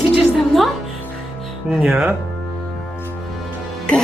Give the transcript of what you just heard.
Ćwiczysz ze mną? Nie.